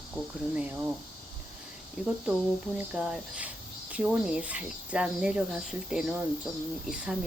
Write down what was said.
같고 그러네요. 이것도 보니까 기온이 살짝 내려갔을 때는 좀 2, 3일.